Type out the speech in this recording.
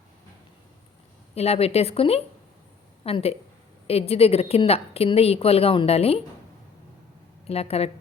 ఇలా పెట్టేసుకుని అంతే, ఎడ్జ్ దగ్గర కింద కింద ఈక్వల్గా ఉండాలి. ఇలా కరెక్ట్.